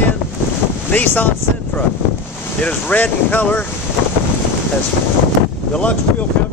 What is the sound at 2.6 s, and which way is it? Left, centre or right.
Speech, left.